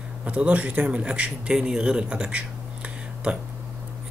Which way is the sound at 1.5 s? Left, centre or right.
Centre.